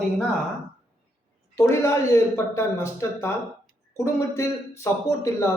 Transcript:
பார்த்தீங்கன்னா தொழிலால் ஏற்பட்ட நஷ்டத்தால் குடும்பத்தில் சப்போர்ட் இல்லாத.